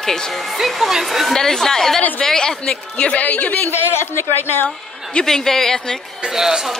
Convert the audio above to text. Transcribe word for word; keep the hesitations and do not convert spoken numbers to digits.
Sequins is That is not. That is very ethnic. You're very. You're being very ethnic right now. You're being very ethnic. Uh,